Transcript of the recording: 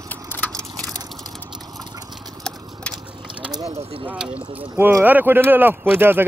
আরে কইটা লয়ে লাও, কই দেওয়া।